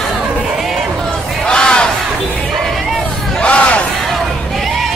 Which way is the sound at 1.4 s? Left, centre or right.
Centre.